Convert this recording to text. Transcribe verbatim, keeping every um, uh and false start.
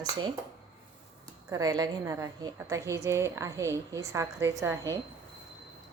असे करायला घेणार आहे. आता हे जे आहे हे साखरेचं आहे.